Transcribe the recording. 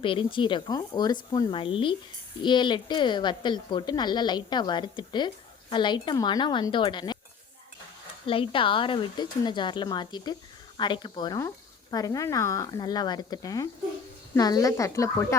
பெருஞ்சீரகம், 1 ஸ்பூன் மல்லி, 7-8 வத்தல் போட்டு நல்லா லைட்டாக வறுத்துட்டு, லைட்டாக மணம் வந்த உடனே லைட்டாக ஆற விட்டு சின்ன ஜாரில் மாற்றிட்டு அரைக்க போகிறோம். பாருங்கள், நான் நல்லா வறுத்துட்டேன். நல்லா தட்டில் போட்டு.